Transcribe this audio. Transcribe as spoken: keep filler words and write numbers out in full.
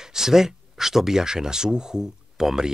Sve što bijaše na suhu pomrije.